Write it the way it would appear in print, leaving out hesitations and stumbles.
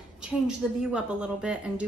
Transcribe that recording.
Change the view up a little bit and do